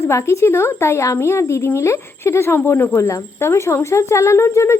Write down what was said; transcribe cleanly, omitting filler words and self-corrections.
বাকি ছিল, তাই আমি আর দিদি মিলে সেটা সম্পন্ন করলাম। তবে সংসার চালানোর জন্য।